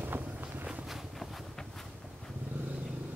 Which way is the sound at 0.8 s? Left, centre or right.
Centre.